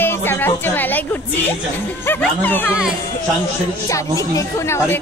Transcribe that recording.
আমরা হচ্ছে মেলায় ঘুরছি। নানা রকমের সাংসারিক সামগ্রী। দেখুন আমাদের।